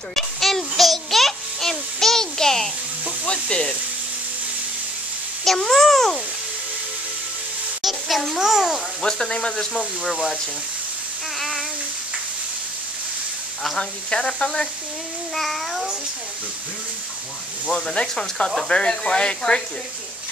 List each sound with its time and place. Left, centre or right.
0.1 s a sound: centre
3.3 s frying: centre
5.4 s a child's voice: centre
7.8 s a child's voice: centre
9.0 s speech: centre
11.3 s child singing: centre
13.7 s speech: centre
15.3 s babbling: centre
17.6 s speech: centre